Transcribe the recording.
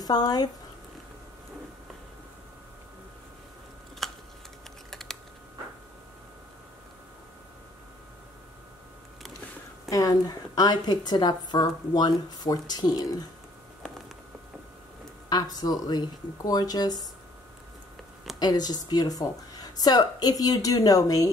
5. And I picked it up for $114. Absolutely gorgeous. It is just beautiful. So if you do know me,